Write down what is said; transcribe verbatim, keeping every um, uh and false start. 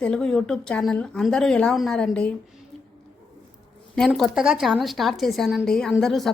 Telugu YouTube channel. అందరూ ఎలా ఉన్నారండి? నేను కొత్తగా ఛానల్ స్టార్ట్ చేశానండి. అందరూ.